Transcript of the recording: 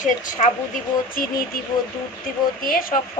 সাবু দিব, চিনি দিব, দুধ দিব, দিয়ে সব।